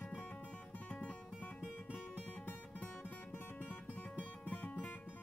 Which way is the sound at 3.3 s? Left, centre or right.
Left.